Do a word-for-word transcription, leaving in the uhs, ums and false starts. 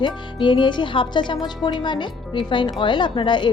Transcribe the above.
নিয়ে নিয়েছি হাফ চা চামচ পরিমাণে রিফাইন অয়েল। আপনারা এর